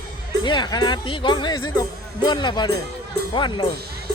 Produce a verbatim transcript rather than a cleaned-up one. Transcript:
เนี่ยขนาดตีกลองให้ซื้อกับม้วนละบ่เนี่ยฟ้อนเรา